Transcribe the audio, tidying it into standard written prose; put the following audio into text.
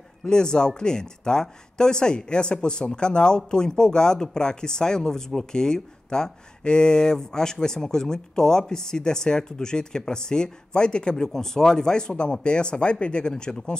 lesar o cliente, tá? Então é isso aí, essa é a posição do canal, tô empolgado para que saia o novo desbloqueio, tá? Acho que vai ser uma coisa muito top, se der certo do jeito que é para ser, vai ter que abrir o console, vai soldar uma peça, vai perder a garantia do console.